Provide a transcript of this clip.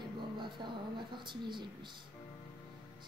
Et bon, on va fertiliser lui.